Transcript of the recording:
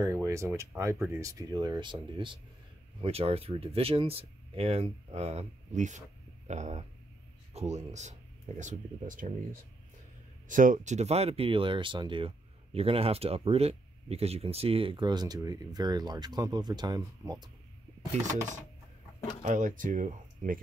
Ways in which I produce Petiolaris sundews, which are through divisions and leaf poolings, I guess would be the best term to use. So to divide a Petiolaris sundew, you're going to have to uproot it, because you can see it grows into a very large clump over time, multiple pieces. I like to make